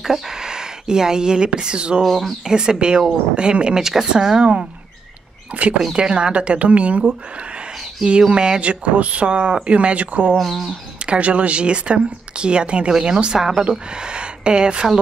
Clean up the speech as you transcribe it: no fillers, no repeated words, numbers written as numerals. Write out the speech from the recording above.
E aí ele precisou receber medicação, ficou internado até domingo. E o médico cardiologista que atendeu ele no sábado falou.